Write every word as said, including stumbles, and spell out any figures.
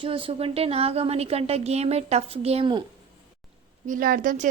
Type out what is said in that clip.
చూసుకుంటే Nagamanikanta గేమే tough game. వీళ్ళు అర్థం.